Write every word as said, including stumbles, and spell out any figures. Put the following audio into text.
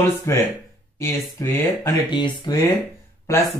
Square, A square అంటే tea square plus.